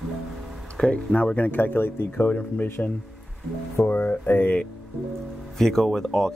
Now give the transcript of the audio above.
Okay, now we're going to calculate the code information for a vehicle with all